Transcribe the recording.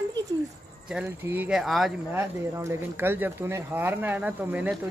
की चीज। चल ठीक है, आज मैं दे रहा हूँ, लेकिन कल जब तूने हारना है ना तो मैंने।